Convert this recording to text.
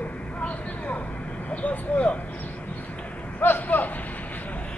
عباس خويا. اصبر.